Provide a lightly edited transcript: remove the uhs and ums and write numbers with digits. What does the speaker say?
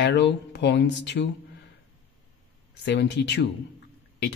Arrow points to 72. It